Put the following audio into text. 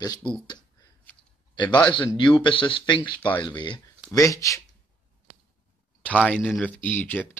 Bespoke. And that is Anubis the Sphinx, by the way, which, tying in with Egypt.